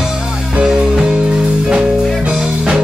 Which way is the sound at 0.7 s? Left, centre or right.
Centre.